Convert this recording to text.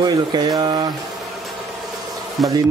Oil kaya.